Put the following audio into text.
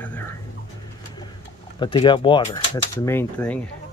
But they got water. That's the main thing.